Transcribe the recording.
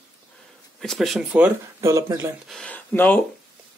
Expression for development length. Now